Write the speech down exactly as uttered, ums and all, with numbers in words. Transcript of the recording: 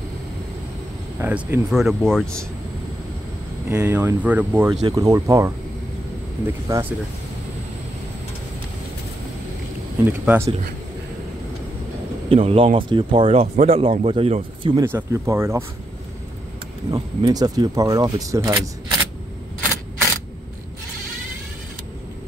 As inverter boards, and you know, inverter boards, they could hold power in the capacitor. In the capacitor, you know, long after you power it off. Not that long, but uh, you know, a few minutes after you power it off. You know, minutes after you power it off, it still has.